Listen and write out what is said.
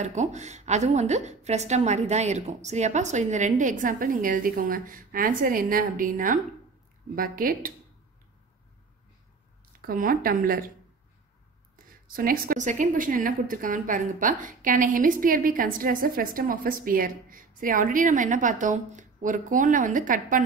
இருக்கும், அதுவும் வந்து ஃப்ரெஸ்டம் மாதிரி தான் இருக்கும். சரியாப்பா? ஸோ இந்த ரெண்டு எக்ஸாம்பிள் நீங்கள் எழுதிக்கோங்க. ஆன்சர் என்ன அப்படின்னா bucket comma tumbler. So next second question என்ன கொடுத்துருக்காங்கன்னு பாருங்கப்பா. Can a hemisphere be consider as a frustum of a sphere? சரி, ஆல்ரெடி நம்ம என்ன பார்த்தோம்? ஒரு கோனில் வந்து கட் பண்ண.